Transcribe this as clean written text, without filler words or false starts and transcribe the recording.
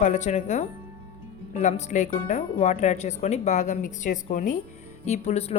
పలచనగా lumps లేకుండా water add చేసుకొని బాగా మిక్స్ చేసుకొని ఈ పులుసులో.